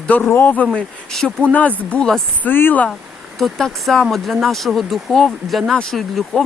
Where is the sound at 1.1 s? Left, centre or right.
Centre.